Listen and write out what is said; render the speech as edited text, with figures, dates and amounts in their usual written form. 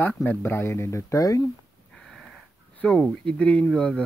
Met Brian in de tuin. Zo, iedereen wil de